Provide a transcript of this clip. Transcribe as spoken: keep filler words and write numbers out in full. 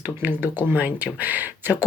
Наступних документів. Це.